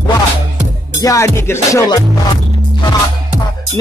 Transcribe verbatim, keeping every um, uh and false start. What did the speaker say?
What? Y'all niggas chill like.